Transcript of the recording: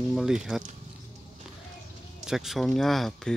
Melihat cek soundnya HB.